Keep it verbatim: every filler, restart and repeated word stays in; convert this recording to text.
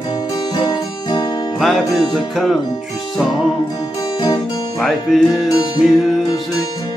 Life is a country song. Life is music.